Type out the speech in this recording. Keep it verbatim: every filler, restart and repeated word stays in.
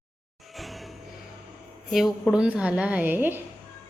हे उकडून झालं आहे.